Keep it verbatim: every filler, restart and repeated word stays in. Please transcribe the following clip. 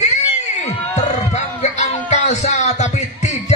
Terbang ke angkasa tapi tidak.